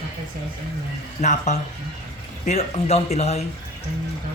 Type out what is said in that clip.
Kapag sa SM lang. Napa. Pero ang down pilahay. 10,000.